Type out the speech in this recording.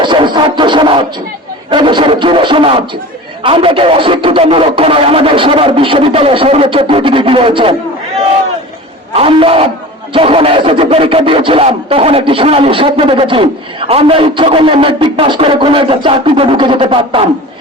দেশের ছাত্র সমাজ, এদেশের যুব সমাজ, আমরা কেউ অশিক্ষিত মূর্খ নয়, আমাদের সবার বিশ্ববিদ্যালয়ে সর্বোচ্চ পিএইচডি ডিগ্রি রয়েছে। আমরা যখন এসএসসি পরীক্ষা দিয়েছিলাম তখন একটি সোনালী স্বপ্ন দেখেছি, আমরা ইচ্ছা করলে মেট্রিক পাস করে কোনো একটা চাকরিতে ঢুকে যেতে পারতাম।